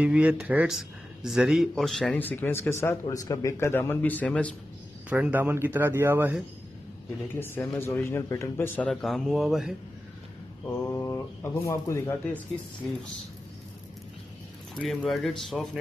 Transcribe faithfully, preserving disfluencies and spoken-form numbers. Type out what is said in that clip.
हुई है थ्रेड्स, जरी और शाइनिंग सीक्वेंस के साथ। और इसका बैक का दामन भी same as front दामन की तरह दिया हुआ है। ये देख ले, same as original pattern पे सारा काम हुआ हुआ है। और अब हम आपको दिखाते हैं इसकी sleeves, fully embroidered soft.